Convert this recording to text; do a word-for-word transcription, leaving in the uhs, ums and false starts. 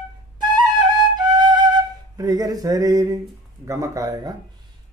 रि ग रि स रि रि गमक आएगा।